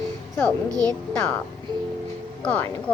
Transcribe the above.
สมคิดตอบ ก่อน